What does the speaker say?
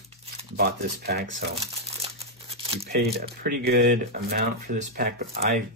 Bought this pack, so he paid a pretty good amount for this pack, but I